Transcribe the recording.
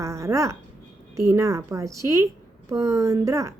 12, तीना पाची 15.